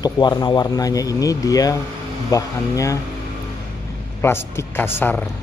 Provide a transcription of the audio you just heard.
Untuk warna-warnanya ini dia bahannya plastik kasar.